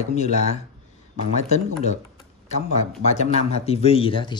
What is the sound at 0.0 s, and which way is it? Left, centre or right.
Speech, left.